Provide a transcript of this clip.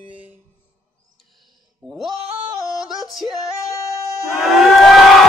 我的天。